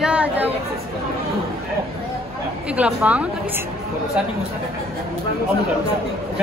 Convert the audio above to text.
Ya, jauh. Ih, gelap banget lagi. Urusan nih. Oh, bukan.